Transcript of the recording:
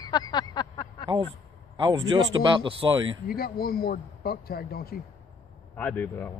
I was just about to say. You got one more buck tag, don't you? I do, but I don't.